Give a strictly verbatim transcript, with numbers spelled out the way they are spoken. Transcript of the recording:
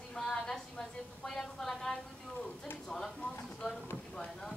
आकाशजीमा चाहिँ पहिलाको कलाकारको त्यो हुन्छ नि झलक महसुस गर्नुभयो कि भएन?